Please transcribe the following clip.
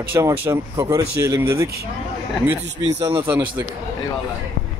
Akşam akşam kokoreç yiyelim dedik. Müthiş bir insanla tanıştık. Eyvallah.